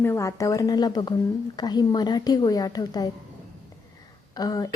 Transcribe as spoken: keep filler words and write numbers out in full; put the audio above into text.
वातावरणाला बघून काही मराठी गोळी आठवत आहेत.